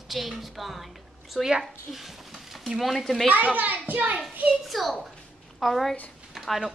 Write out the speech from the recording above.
James Bond. You wanted to make I got a giant pencil. All right. I don't.